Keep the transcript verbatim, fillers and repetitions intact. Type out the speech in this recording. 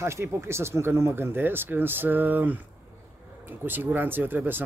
Aș fi ipocrit să spun că nu mă gândesc, însă cu siguranță eu trebuie să